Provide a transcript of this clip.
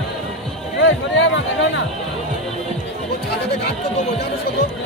ছাতাতে কাজ তো দেবো জানো।